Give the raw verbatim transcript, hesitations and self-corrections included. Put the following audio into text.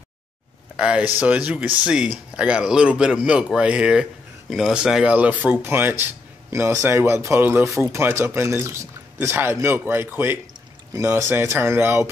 Alright, so as you can see, I got a little bit of milk right here. You know what I'm saying? I got a little fruit punch. You know what I'm saying? We about to put a little fruit punch up in this, this hot milk right quick. You know what I'm saying? Turn it all.